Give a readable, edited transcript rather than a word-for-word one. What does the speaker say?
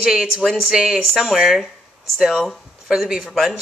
It's Wednesday somewhere still for the Beaver Bunch.